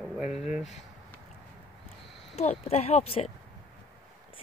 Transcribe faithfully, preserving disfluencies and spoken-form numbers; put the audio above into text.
How wet it is. Look, but that helps it.